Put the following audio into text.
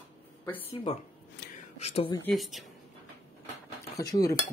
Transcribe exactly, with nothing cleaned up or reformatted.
Спасибо, что вы есть. Хочу и рыбку.